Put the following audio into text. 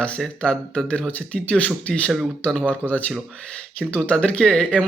আছে, তাদের হচ্ছে তৃতীয় শক্তি হিসাবে উত্থান হওয়ার কথা ছিল, কিন্তু তাদেরকে।